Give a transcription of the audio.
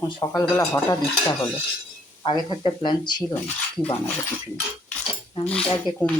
সকালবেলা হঠাৎ ইচ্ছা হলো, আগে থাকতে প্ল্যান ছিল না কী বানাবো টিফিনে। আমি যাকে কুমড়ো।